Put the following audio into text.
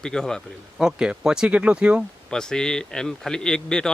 PK વાપરેલું. Okay, પછી કેટલું થયું? પછી એમ ખાલી 1-2 ટન.